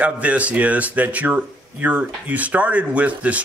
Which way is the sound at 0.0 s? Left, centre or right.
Centre.